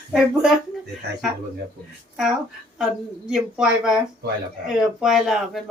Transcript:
ไปเบิ่ง เดี๋ยวถ่ายคลิปให้เบิ่งครับผม เอายิ้มปล่อยไป ปล่อยแล้วครับ เออปล่อยแล้วแม่น